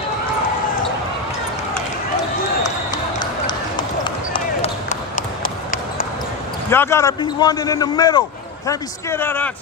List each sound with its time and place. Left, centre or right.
2.6 s basketball bounce: centre
4.3 s a sound: left
6.7 s a man's voice: centre